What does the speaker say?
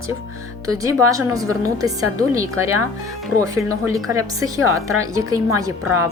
Тоді бажано звернутися до лікаря, профільного лікаря-психіатра, який має право.